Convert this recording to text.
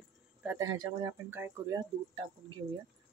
तर आता ह्याच्यामध्ये आपण काय करूया, दूध टाकून घेऊया.